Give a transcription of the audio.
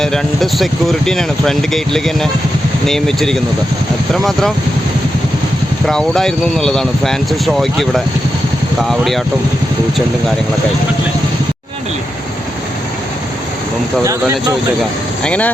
രണ്ട് സെക്യൂരിറ്റീനാണ് ഫ്രണ്ട് ഗേറ്റിലേക്ക് തന്നെ നിയമിച്ചിരിക്കുന്നത്. അത്രമാത്രം ക്രൗഡായിരുന്നു എന്നുള്ളതാണ് ഫാൻസി ഷോയ്ക്ക് ഇവിടെ കാവടിയാട്ടും പൂച്ചെണ്ടും കാര്യങ്ങളൊക്കെ ആയിട്ട്. നമുക്ക് അവരോട് തന്നെ ചോദിച്ചേക്കാം. എങ്ങനെ?